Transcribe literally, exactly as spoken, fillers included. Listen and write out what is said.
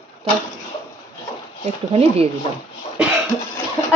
তাই একটুখানি দিয়ে দিলাম।